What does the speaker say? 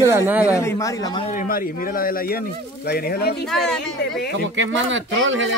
Nada. Mira la Ismari, la mano de Ismari. Mira la de la Jenny. La Jenny es la diferente, ¿ve? Como que es mano de troll.